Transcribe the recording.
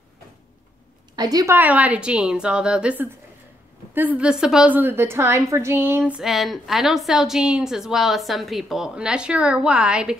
I do buy a lot of jeans, although this is the supposedly the time for jeans, and I don't sell jeans as well as some people. I'm not sure why, because